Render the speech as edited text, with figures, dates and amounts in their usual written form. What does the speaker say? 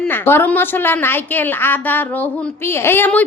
না। গরম মশলা, নারকেল, আদা, রহুন, পেঁয়াজ এই মুই।